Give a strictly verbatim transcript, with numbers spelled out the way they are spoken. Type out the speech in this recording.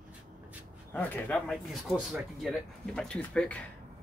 Okay, that might be as close as I can get it. Get my toothpick.